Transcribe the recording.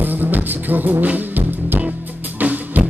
Down to Mexico way.